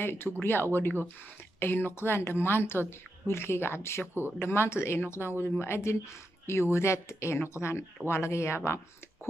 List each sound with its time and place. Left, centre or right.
0.0 s speech: left